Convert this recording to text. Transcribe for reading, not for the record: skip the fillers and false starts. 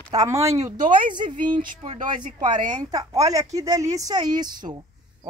Tamanho 2,20 por 2,40. Olha que delícia isso.